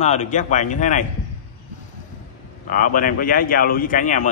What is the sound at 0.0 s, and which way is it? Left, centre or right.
A man's voice, left.